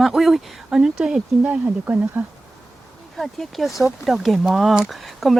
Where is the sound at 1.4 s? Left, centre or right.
Centre.